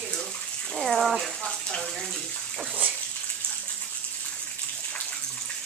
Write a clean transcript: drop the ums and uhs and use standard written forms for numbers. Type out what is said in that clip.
Yeah. Get a hot tub underneath.